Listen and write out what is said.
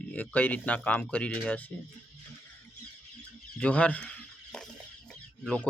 કઈ રીતના કામ કરી રહ્યા છે. જોહાર લોકો.